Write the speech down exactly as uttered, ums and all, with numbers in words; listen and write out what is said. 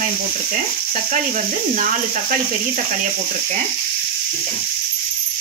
போட்டிருக்கேன். தக்காளி வந்து நாலு தக்காளி பெரிய தக்காளியாக போட்டிருக்கேன்.